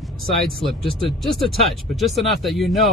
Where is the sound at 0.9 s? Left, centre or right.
Centre.